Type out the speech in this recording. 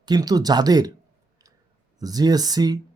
কিন্তু যাদের জিএসসি।